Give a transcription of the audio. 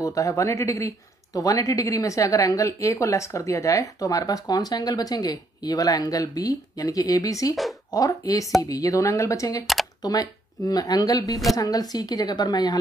होता है 180 डिग्री। तो 180 डिग्री में से अगर एंगल ए को लेस कर दिया जाए तो हमारे पास कौन से एंगल बचेंगे, ये वाला एंगल बी यानी कि ABC और ACB, ये दोनों एंगल बचेंगे। तो मैं angle B plus angle C की जगह पर मैं यहाँ